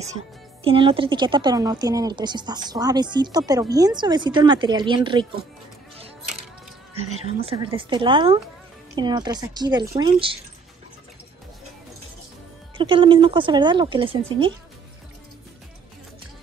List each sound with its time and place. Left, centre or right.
0.7 s a woman's voice: centre
7.2 s a woman's voice: centre
12.7 s a woman's voice: centre